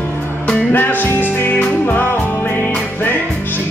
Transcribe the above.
Now she's feeling lonely, thinks she